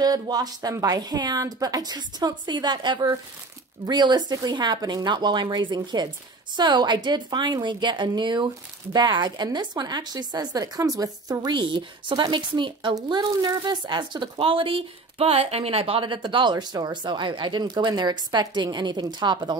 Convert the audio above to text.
Wash them by hand, but I just don't see that ever realistically happening, not while I'm raising kids. So I did finally get a new bag, and this one actually says that it comes with 3. So that makes me a little nervous as to the quality, but I mean, I bought it at the dollar store, so I didn't go in there expecting anything top of the